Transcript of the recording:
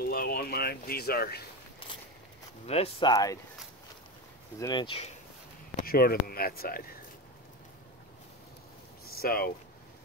Low on mine. These are, this side is an inch shorter than that side. So